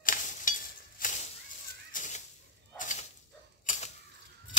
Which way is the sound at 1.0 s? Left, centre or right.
Left.